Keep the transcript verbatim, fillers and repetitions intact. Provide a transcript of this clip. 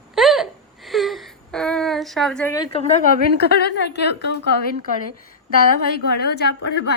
সব জায়গায় তোমরা কমেন্ট করো না, কেউ কেউ কমেন্ট করে দাদা ভাই ঘরেও যা পরে।